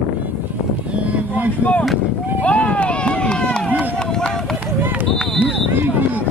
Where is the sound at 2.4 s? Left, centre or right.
Left.